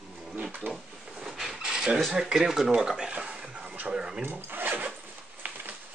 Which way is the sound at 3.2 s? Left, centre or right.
Right.